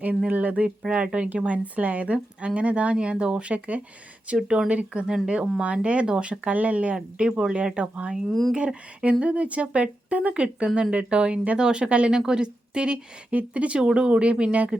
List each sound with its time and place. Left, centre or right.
0.3 s speech: right
4.4 s speech: centre; by 6.9 s right
6.9 s speech: centre
8.3 s speech: centre
8.5 s speech: right